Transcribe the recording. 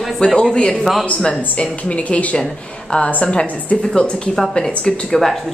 With all the advancements in communication, sometimes it's difficult to keep up, and it's good to go back to the